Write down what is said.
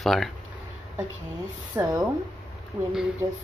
Far. Okay, so when you just